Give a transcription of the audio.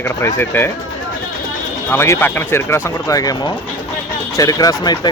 ఇక్కడ ప్రైస్ అయితే. అలాగే పక్కన చెరుకు రసం కూడా తాగాము. చెరుకు రసం అయితే.